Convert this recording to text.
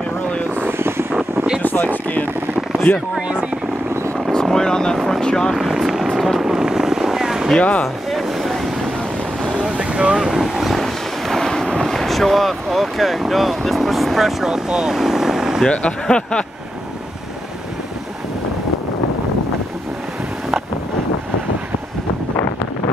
It really is just like skiing. Yeah. Super easy. Get some weight on that front shock and it's a ton of fun. Yeah. Yeah. Let it go. Show off. Okay, no, this pushes pressure, I'll fall. Yeah.